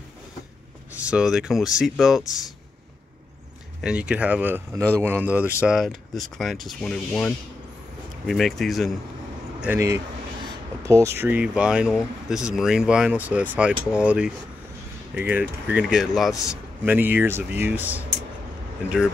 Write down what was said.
So they come with seat belts, and you could have another one on the other side. This client just wanted one. We make these in any upholstery, vinyl. This is marine vinyl, so that's high quality. You're gonna get lots, many years of use and durability.